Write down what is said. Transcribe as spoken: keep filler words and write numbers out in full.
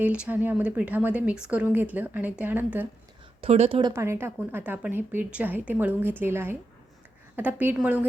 तेल छान यामध्ये पिठामध्ये मिक्स करून घेतलं आणि त्यानंतर थोडं थोडं पाणी टाकून आता आपण हे पीठ जे आहे ते मळून घेतलेलं आहे. आता पीठ मळून.